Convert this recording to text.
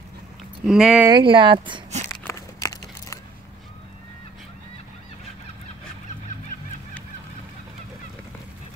Nee, laat.